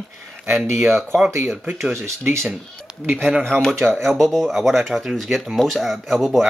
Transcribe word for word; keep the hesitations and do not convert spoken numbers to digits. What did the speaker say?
And the uh, quality of the pictures is decent. Depending on how much uh, air bubble, uh, what I try to do is get the most uh, air bubble.